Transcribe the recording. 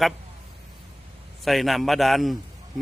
ครับ ใส่น้ำบาดาล